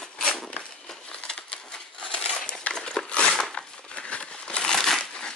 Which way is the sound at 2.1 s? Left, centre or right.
Left.